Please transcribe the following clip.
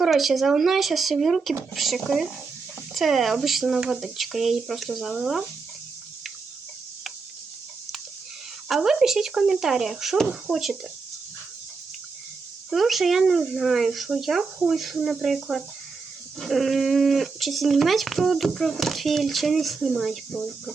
Короче, заодно я зараз собі руки попшикаю. Це обична водичка, я її просто залила. А ви пишіть в коментарях, що ви хочете. Тому що я не знаю, що я хочу, наприклад. Чи знімати про портфель, чи не знімати про.